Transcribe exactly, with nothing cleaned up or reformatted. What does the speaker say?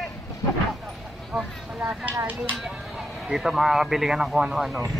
Oh, wala malalim. Dito makakabili ka ng kung ano-ano.